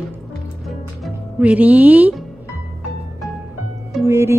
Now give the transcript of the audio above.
Ready? Ready?